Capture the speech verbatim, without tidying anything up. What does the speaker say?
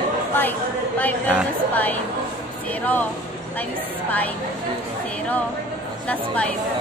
five. five Ah. minus five, zero. Times five, zero. Plus five.